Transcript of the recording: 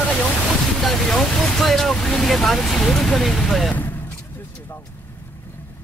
연꽃입니다. 그 연꽃바위라고 불리는 게 바로 지금 오른편에 있는 거예요.